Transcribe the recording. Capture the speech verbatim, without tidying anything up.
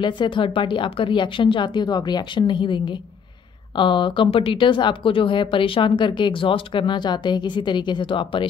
Let's say third party आपका reaction चाहती है तो आप रिएक्शन नहीं देंगे। कंपटीटर्स आपको जो है परेशान करके एग्जॉस्ट करना चाहते हैं किसी तरीके से, तो आप परेशान।